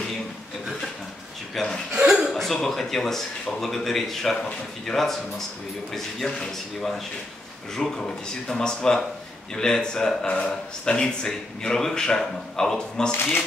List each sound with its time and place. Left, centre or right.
1.6 s speech: centre
2.0 s chuckle: centre
2.3 s speech: centre
13.1 s speech: left